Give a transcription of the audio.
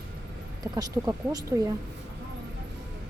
Така штука коштує.